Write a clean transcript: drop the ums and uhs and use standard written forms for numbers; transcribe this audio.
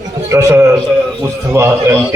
Treasurer Mustafa MT.